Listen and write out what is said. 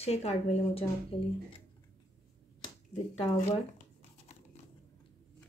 6 card मिले मुझे आपके लिए। The Tower,